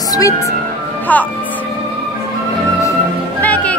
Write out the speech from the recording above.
Sweet Heart. Make it.